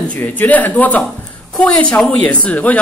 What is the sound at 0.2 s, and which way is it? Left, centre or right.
Speech, left.